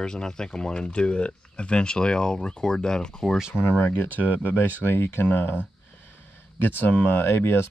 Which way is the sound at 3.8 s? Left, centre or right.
Left.